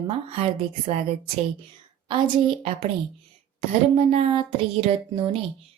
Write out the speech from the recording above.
હાર્દિક સ્વાગત છે. આજે આપણે ધર્મના ત્રિરત્નોને